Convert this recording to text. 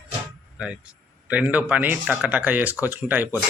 Right, రెండు పని టక్క టక్క చేసుకోవచ్చుకుంటే అయిపోతుంది.